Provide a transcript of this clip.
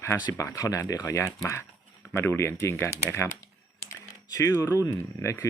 50 บาทเท่านั้นเดี๋ยวขออนุญาตมาดูเหรียญจริงกันนะครับ ชื่อรุ่นนะคือ